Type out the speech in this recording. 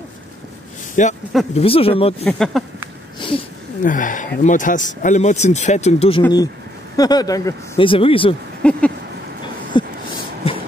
Ja, du bist doch schon Mod. Mod-Hass. Alle Mods sind fett und duschen nie. Danke. Das ist ja wirklich so.